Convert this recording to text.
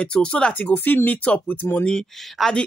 So that e go fit meet up with money. At the